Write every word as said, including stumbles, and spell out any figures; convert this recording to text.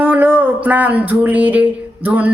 প্রাণ ধুলিরে ধন্য।